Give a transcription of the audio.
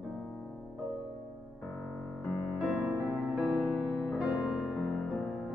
(no speech)